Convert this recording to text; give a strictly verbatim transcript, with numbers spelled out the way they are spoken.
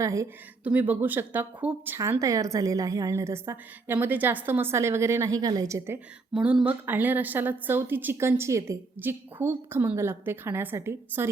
आहे. तुम्ही बघू शकता, खूप छान तयार झालेला आहे आळणी रस्सा. यामध्ये जास्त मसाले वगैरे नाही घालायचे ते, म्हणून मग आळणी रश्श्याला चव ती चिकनची येते, जी खूप खमंग लागते खाण्यासाठी. सॉरी.